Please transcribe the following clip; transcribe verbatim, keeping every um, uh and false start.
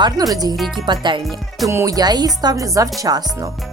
Гарно розігрітій пательні, тому я її ставлю завчасно.